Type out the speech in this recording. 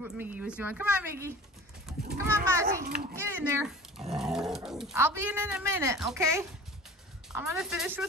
What Miggy was doing. Come on, Miggy. Come on, Mozzie. Get in there. I'll be in in a minute, okay? I'm gonna finish with